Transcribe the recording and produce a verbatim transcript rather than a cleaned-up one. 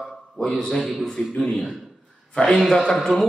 Wa yuzahidu fi dunya fa in dhakartum.